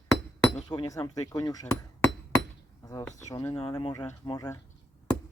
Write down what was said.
Dosłownie sam tutaj koniuszek zaostrzony, no ale może.